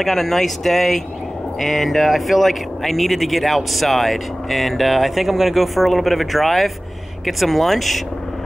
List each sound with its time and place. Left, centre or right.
0.0 s speech: centre